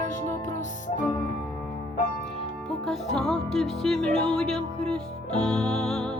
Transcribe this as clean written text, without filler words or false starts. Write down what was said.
Проста. Показати всім людям Христа.